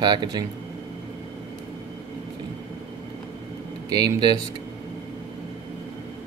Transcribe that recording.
Packaging. See. Game disc.